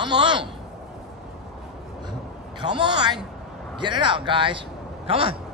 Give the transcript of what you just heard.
Come on. Come on. Get it out, guys. Come on.